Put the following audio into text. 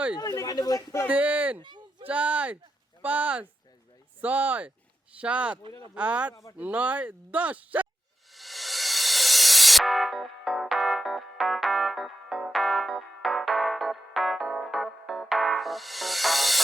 3, 4, 5, 6, 7, 8, 9, 10।